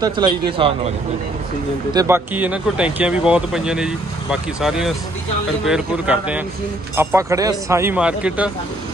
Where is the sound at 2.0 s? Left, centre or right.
Centre.